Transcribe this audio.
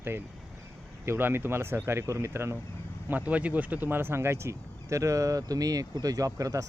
येईल तेवढं आम्ही तुम्हाला सहकार्य करू. मित्रांनो, महत्त्वाची गोष्ट तुम्हाला सांगायची तर तुम्ही कुठं जॉब करत असाल.